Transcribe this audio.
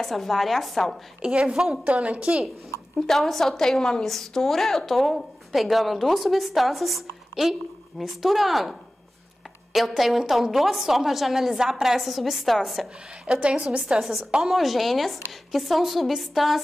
Essa variação. E aí, voltando aqui, então, se eu tenho uma mistura, eu estou pegando duas substâncias e misturando. Eu tenho, então, duas formas de analisar para essa substância. Eu tenho substâncias homogêneas, que são substâncias